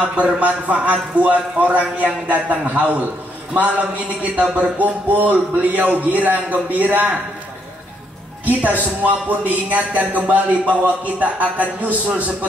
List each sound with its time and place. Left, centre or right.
0.0 s a man's voice: right
8.5 s a man's voice: right